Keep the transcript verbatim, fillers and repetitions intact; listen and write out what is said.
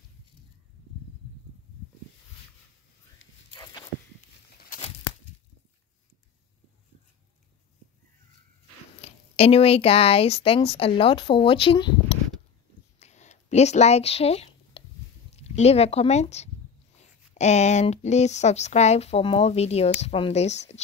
Anyway guys, thanks a lot for watching. Please like, share, leave a comment, and please subscribe for more videos from this.